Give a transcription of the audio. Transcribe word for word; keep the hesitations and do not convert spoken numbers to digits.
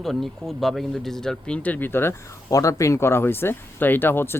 নিখুঁতভাবে কিন্তু ডিজিটাল প্রিন্টের ভিতরে ওয়াটার প্রিন্ট করা হয়েছে। তো এটা হচ্ছে।